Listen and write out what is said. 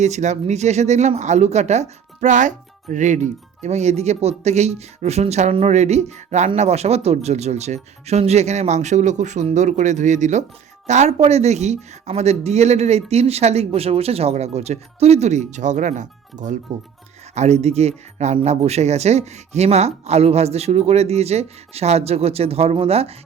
গিয়েছিলাম, নিচে এসে দেখলাম আলু কাটা প্রায় রেডি এবং এদিকে প্রত্যেকেই রসুন ছাড়ানো রেডি, রান্না বসাবার তোড়জোড় চলছে। সঞ্জু এখানে মাংসগুলো খুব সুন্দর করে ধুয়ে দিল। তারপরে দেখি আমাদের ডিএলএডের এই তিন শালিক বসে বসে ঝগড়া করছে। তুরি তুরি ঝগড়া না, গল্প। আর এদিকে রান্না বসে গেছে, হেমা আলু ভাজতে শুরু করে দিয়েছে, সাহায্য করছে ধর্মদা।